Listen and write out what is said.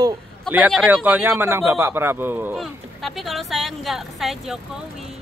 Lihat real call-nya menang Bapak Prabowo. Tapi kalau saya enggak, saya Jokowi.